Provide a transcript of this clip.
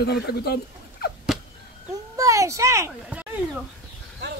No le está gustando. Un beso.